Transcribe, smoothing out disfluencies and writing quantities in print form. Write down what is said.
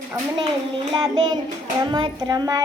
અમને લીલાબેન રમત રમાડે.